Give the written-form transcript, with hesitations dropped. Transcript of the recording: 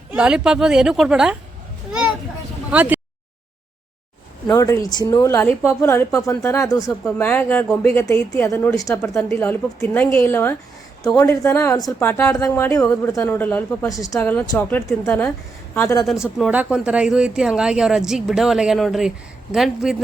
Lollipop ಅದು ಏನೂ ಕೊಡ್ಬೇಡ. ಹಾಂ, ನೋಡ್ರಿ ಇಲ್ಲಿ ಚಿನ್ನು ಲಾಲಿಪಾಪ್ ಲಾಲಿಪಾಪ್ ಅಂತಾನ. ಅದು ಸ್ವಲ್ಪ ಮ್ಯಾಗ ಗೊಂಬೆಗತೆ ಐತಿ, ಅದನ್ನ ನೋಡಿ ಇಷ್ಟಪಡ್ತಾನೆ ರೀ. ಲಾಲಿಪಾಪ್ ತಿನ್ನಂಗೆ ಇಲ್ಲವ. ತೊಗೊಂಡಿರ್ತಾನ, ಅವ್ನು ಸ್ವಲ್ಪ ಆಟ ಆಡ್ದಂಗೆ ಮಾಡಿ ಒಗದ್ ಬಿಡ್ತಾನೆ ನೋಡ್ರಿ. ಲಾಲಿಪಾಪ್ ಅಷ್ಟು ಇಷ್ಟ ಆಗಲ್ಲ, ಚಾಕ್ಲೇಟ್ ತಿಂತಾನ. ಆದ್ರೆ ಅದನ್ನು ಸ್ವಲ್ಪ ನೋಡಕ್ಕೆ ಒಂಥರ ಇದು ಐತಿ. ಹಂಗಾಗಿ ಅವ್ರ ಅಜ್ಜಿಗೆ ಬಿಡವಲ್ಲಾಗ್ಯ ನೋಡ್ರಿ. ಗಂಟು ಬಿದ್ದು.